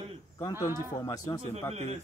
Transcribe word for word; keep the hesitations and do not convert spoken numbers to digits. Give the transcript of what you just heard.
Quand on dit formation, ce n'est pas que